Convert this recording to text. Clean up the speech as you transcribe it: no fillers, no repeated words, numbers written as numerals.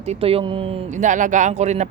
Ito yung inaalagaan ko rin na.